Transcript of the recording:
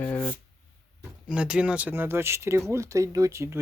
На 12, на 24 вольта йдуть.